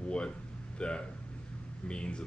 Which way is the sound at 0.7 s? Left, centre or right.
Left.